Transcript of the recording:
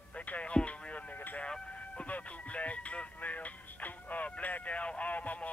They can't hold a real nigga down. What's up, Too Black, Lil Slim, Too Black Out, all my.